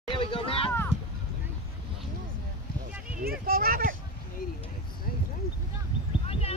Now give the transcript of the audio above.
There we go, Matt. Go, Robert. Nice, nice, nice.